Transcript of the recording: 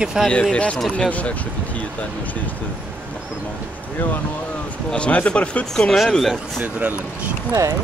Ég hef heyrt svona 5, 6 upp í 10 dæmi á síðustu nokkrum árum. Ég var nú, sko. Og þetta er bara fullkomlega eðlilegt. Fólk flytur erlendis. Nei.